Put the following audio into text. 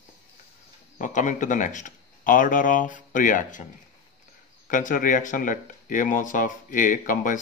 Now coming to the next, order of reaction. Consider reaction, let A moles of A combines.